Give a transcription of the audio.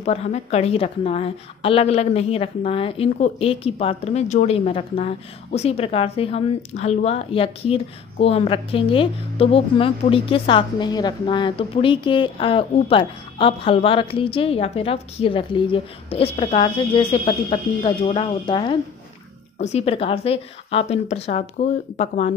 ऊपर हमें कढ़ी रखना है, अलग अलग नहीं रखना है, इनको एक ही पात्र में जोड़े में रखना है। उसी प्रकार से हम हलवा या खीर को हम रखेंगे तो वो हमें पूड़ी के साथ में ही रखना है। तो पूड़ी के ऊपर आप हलवा रख लीजिए या फिर आप खीर रख लीजिए। तो इस प्रकार से जैसे पति पत्नी का जोड़ा होता है उसी प्रकार से आप इन प्रसाद को पकवान।